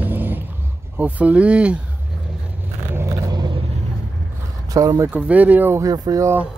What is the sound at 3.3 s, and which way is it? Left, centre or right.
Vehicle, right.